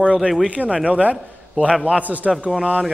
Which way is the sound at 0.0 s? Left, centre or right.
Right.